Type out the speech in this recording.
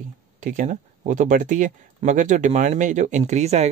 ठीक है ना, वो तो बढ़ती है, मगर जो डिमांड में जो इंक्रीज आएगा।